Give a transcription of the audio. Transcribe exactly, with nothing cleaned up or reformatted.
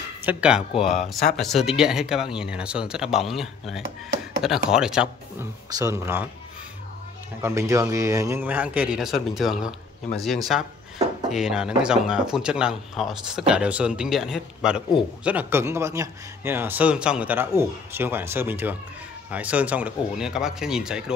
Tất cả của Sharp là sơn tĩnh điện hết, các bác nhìn này là sơn rất là bóng nhá. Đấy, rất là khó để chóc sơn của nó. Còn bình thường thì những cái hãng kia thì nó sơn bình thường thôi, nhưng mà riêng Sharp thì là những cái dòng phun chức năng họ tất cả đều sơn tĩnh điện hết và được ủ rất là cứng các bác nhá. Nên là sơn xong người ta đã ủ chứ không phải là sơn bình thường. Đấy, sơn xong được ủ nên các bác sẽ nhìn thấy cái độ.